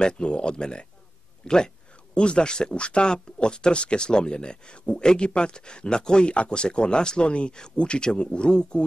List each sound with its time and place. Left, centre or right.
0.0 s speech: left